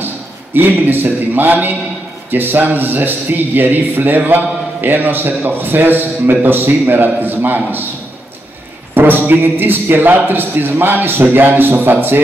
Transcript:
Ύμνησε τη Μάνη και σαν ζεστή γερή φλέβα ένωσε το χθες με το σήμερα της Μάνης. Προσκυνητής και λάτρης της Μάνης ο Γιάννης ο Φατσέας.